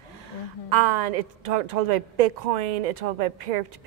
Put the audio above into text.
And it talked about Bitcoin, it talked about peer-to-peer.